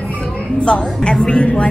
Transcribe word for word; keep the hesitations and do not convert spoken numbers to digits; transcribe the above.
Vault. Everyone.